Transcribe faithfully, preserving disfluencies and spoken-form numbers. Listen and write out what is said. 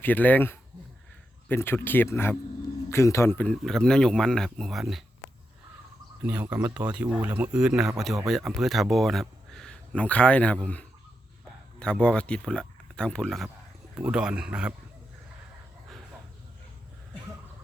เพียดแรง เป็นชุดขีบนะครับ ครึ่งท่อนเป็นกับแนวโยกมันนะครับเมื่อวานนี้ อันนี้เราก็มาต่อที่อูแล้วมื่ออื่นนะครับก็ที่ออกไปอำเภอทาบอนะครับ หนองคายนะครับผม ทาบอก็ติดผลละทางผลละครับอุดรนะครับ